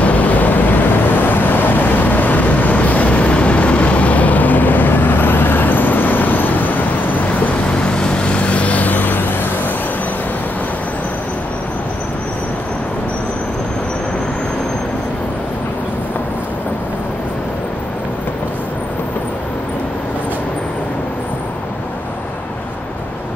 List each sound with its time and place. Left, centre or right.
0.0 s vehicle: left
7.8 s vehicle: left